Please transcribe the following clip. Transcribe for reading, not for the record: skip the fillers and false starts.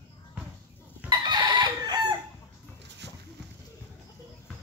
(no speech)